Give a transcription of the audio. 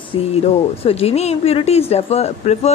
0. So Gini impurity is preferred.